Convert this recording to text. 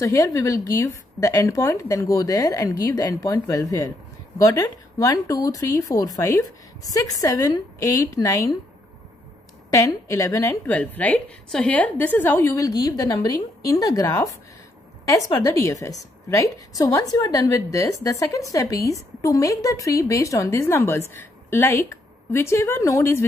So here we will give the endpoint, then go there and give the endpoint 12 here. Got it? 1, 2, 3, 4, 5, 6, 7, 8, 9, 10, 11 and 12, right? So here this is how you will give the numbering in the graph as per the DFS, right? So once you are done with this, the second step is to make the tree based on these numbers, like whichever node is